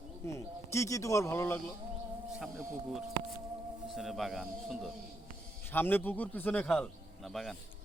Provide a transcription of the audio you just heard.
কি কি তোমার ভালো লাগলো? সামনে পুকুর, পিছনে বাগান, সুন্দর। সামনে পুকুর, পিছনে খাল। না, বাগান।